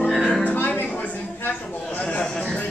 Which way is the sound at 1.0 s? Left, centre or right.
Left.